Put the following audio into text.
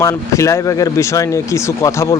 ফ্লাইব্যাগের বিষয় নিয়ে কিছু কথা বলবো।